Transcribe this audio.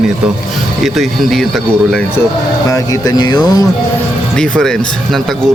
Nito. Ito hindi yung Taguro line. So makikita nyo yung difference ng Taguro.